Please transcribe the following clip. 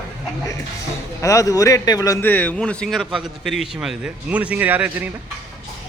அதாவது ஒரே டேபிள் வந்து மூணு சிங்கரை பார்க்கறது பெரிய விஷயமாகுது. மூணு சிங்கர் யார் யார் தெரியுங்களா?